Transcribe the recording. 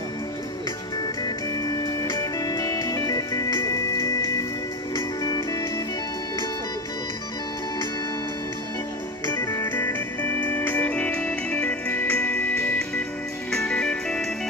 (no speech)